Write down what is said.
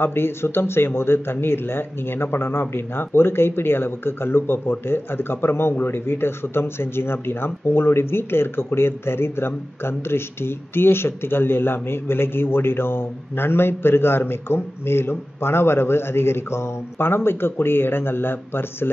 அப்படி சுத்தம் செய்யும் போது தண்ணீரில் நீங்கள் என்ன பண்ணணும் அப்படின்னா ஒரு கைப்பிடி அளவுக்கு கல்லுப்பை போட்டு அதுக்கப்புறமா உங்களுடைய வீட்டை சுத்தம் செஞ்சீங்க அப்படின்னா உங்களுடைய வீட்டில் இருக்கக்கூடிய தரித்திரம், கந்திருஷ்டி, தீய சக்திகள் எல்லாமே விலகி ஓடிடும். நன்மை பெருக ஆரம்பிக்கும். மேலும் பணவரவு அதிகரிக்கும். பணம் வைக்கக்கூடிய இடங்கள்ல பர்ஸில்